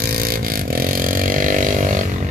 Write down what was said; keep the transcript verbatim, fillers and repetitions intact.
(no speech)